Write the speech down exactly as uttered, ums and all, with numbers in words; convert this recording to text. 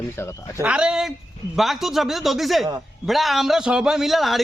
মিছা কথা। আচ্ছা। আরে বাঘ তো সব দৌড় দিছে। বেড়া, আমরা সবাই মিলে।